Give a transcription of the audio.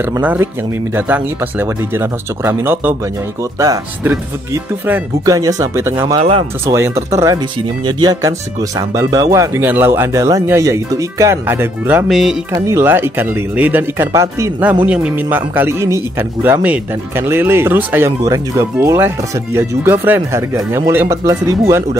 Menarik yang Mimin datangi pas lewat di Jalan Hos Cokroaminoto, Banyuwangi Kota. Street food gitu, friend. Bukannya sampai tengah malam. Sesuai yang tertera di sini menyediakan sego sambal bawang dengan lauk andalannya yaitu ikan. Ada gurame, ikan nila, ikan lele, dan ikan patin. Namun yang Mimin maem kali ini ikan gurame dan ikan lele. Terus ayam goreng juga boleh. Tersedia juga, friend. Harganya mulai 14 ribuan udah.